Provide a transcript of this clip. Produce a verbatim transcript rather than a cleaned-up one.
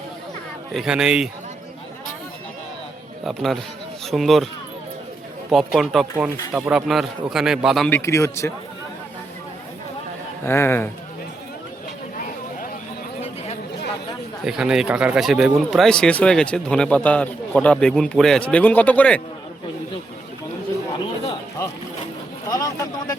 এখানেই আপনার সুন্দর পপকর্ন টপকর্ন, তারপর আপনার ওখানে বাদাম বিক্রি হচ্ছে। হ্যাঁ, এখানে এই কাকার কাছে বেগুন প্রায় শেষ হয়ে গেছে, ধনে পাতা আর কটা বেগুন পড়ে আছে। বেগুন কত করে?